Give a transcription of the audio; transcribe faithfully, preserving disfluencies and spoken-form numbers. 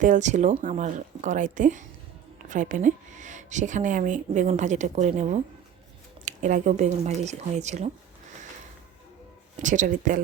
তেল ছিল আমার কড়াইতে, ফ্রাই প্যানে, সেখানে আমি বেগুন ভাজিটা করে নেব। এর আগেও বেগুন ভাজি হয়েছিল, সেটারই তেল।